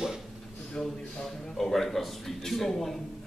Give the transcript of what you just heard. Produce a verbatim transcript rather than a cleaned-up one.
What? The building you're talking about? Oh, right across the street. Two oh one.